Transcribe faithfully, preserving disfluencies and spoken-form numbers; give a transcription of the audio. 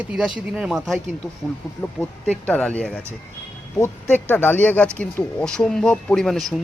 তিরাশি দিনের মাথায় কিন্তু ফুল ফুটলো প্রত্যেকটা ডালিয়া গাছে। প্রত্যেকটা ডালিয়া গাছ কিন্তু অসম্ভব পরিমাণে সুন্দর।